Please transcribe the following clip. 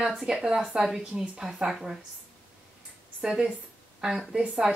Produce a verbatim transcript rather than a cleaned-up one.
Now to get the last side we can use Pythagoras. So this, uh, this side